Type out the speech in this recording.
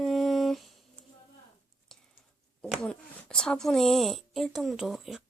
5분, 4분의 1 정도 이렇게.